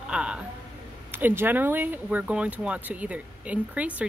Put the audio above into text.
And generally, we're going to want to either increase or